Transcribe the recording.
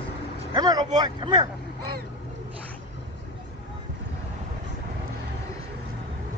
Come here, little boy. Come here.